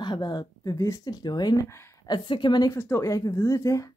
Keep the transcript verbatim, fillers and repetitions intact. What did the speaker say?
Har været bevidste løgne. Altså, så kan man ikke forstå, at jeg ikke vil vide det.